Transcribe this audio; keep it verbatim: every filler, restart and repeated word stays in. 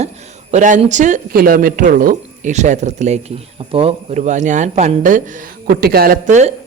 ഒരു അഞ്ച് കിലോമീറ്റർ ഉള്ളൂ ഈ ക്ഷേത്രത്തിലേക്ക്. അപ്പോൾ ഒരു ഞാൻ പണ്ട് കുട്ടിക്കാലത്ത്.